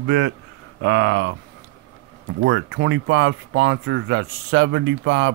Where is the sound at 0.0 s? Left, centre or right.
Right.